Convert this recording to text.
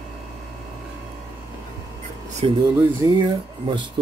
Acendeu a luzinha, mas